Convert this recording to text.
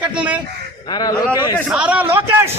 Nara Lokesh.